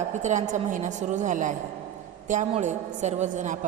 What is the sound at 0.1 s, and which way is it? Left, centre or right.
A woman's voice, right.